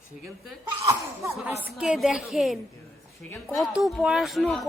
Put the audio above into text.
আজকে দেখেন কত পড়াশুনো।